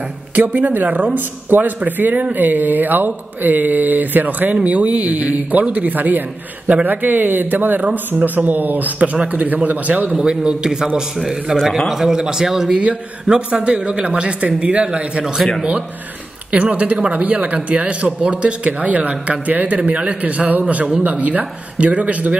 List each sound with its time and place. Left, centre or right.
0.4 s speech: right
10.1 s a man's voice: centre
11.9 s a man's voice: centre
16.5 s speech: right
20.6 s speech: right